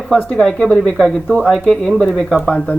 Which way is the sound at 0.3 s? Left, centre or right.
Centre.